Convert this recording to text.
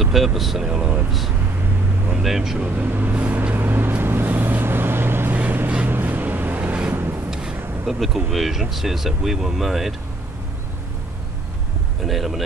A purpose in our lives. I'm damn sure of that. The biblical version says that we were made in Adam and